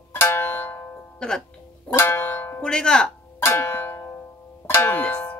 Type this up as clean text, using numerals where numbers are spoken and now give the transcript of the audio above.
だから、これが、トン、トンです。